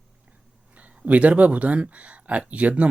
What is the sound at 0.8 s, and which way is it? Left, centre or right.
Speech, right.